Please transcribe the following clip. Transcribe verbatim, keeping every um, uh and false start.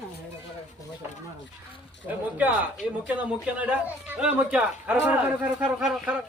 এ মুখিয়া, এই মুখিয়া না, মুখিয়া না এটা। এ মুখিয়া, খারো খারো খারো খারো খারো খারো খারো।